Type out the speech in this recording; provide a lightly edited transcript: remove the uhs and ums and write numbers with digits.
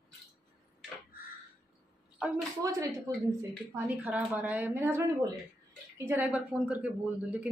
अभी मैं सोच रही थी कुछ दिन से कि पानी ख़राब आ रहा है। मेरे हस्बैंड भी बोले कि ज़रा एक बार फ़ोन करके बोल दो, लेकिन।